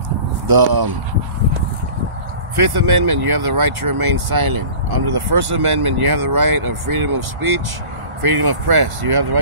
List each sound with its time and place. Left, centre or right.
0.5 s speech: right
2.5 s speech: right